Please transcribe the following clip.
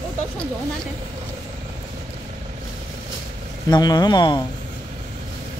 Nông nữa mà.